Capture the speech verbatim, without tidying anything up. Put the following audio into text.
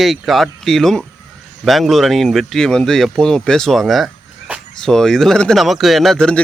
காட்டிலும் பெங்களூர் அணியின் வெற்றியை வந்து எப்போதும் பேசுவாங்க. ஸோ இதிலிருந்து நமக்கு என்ன தெரிஞ்சு.